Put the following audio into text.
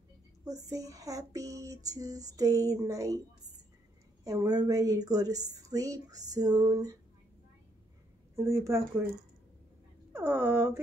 We'll say happy Tuesday night. And we're ready to go to sleep soon. And look at Popcorn. Oh,